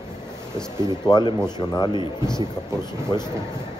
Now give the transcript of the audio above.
Espiritual, emocional y física, por supuesto.